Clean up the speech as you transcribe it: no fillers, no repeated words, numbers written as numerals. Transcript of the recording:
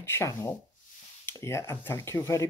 Channel. Yeah, and thank you very